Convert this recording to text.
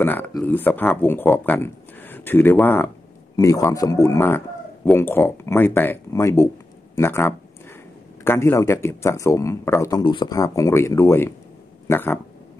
ณะหรือสภาพวงขอบกัน ถือได้ว่ามีความสมบูรณ์มาก วงขอบไม่แตกไม่บุบนะครับ การที่เราจะเก็บสะสมเราต้องดูสภาพของเหรียญด้วย นะครับ